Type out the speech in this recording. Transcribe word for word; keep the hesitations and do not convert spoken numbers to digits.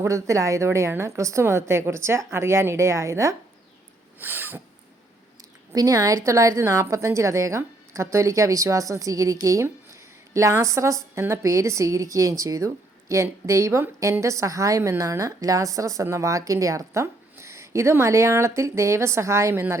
സൗഹൃദത്തിലായതോടെയാണ് ക്രിസ്തു മതത്തെക്കുറിച്ച് അറിയാനിടയായത്. പിന്നെ ആയിരത്തി തൊള്ളായിരത്തി നാൽപ്പത്തഞ്ചിൽ അദ്ദേഹം കത്തോലിക്ക വിശ്വാസം സ്വീകരിക്കുകയും ലാസറസ് എന്ന പേര് സ്വീകരിക്കുകയും ചെയ്തു. എൻ ദൈവം എന്റെ സഹായമെന്നാണ് ലാസറസ് എന്ന വാക്കിന്റെ അർത്ഥം. ഇത് മലയാളത്തിൽ ദൈവസഹായം എന്നറിയ.